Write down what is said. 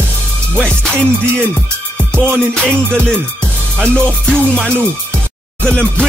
West Indian, born in England. I know a few man who and.